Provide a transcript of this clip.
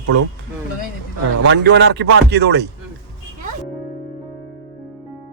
ഇപ്പോഴും വണ്ടി ഓനിറക്കി പാർക്ക് ചെയ്തോളേ.